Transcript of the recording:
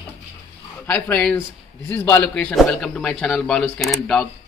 Hi friends, this is Balu Creation. Welcome to my channel Balu's Canine Dog.